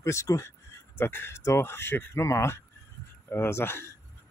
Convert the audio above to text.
Popisku, tak to všechno má za.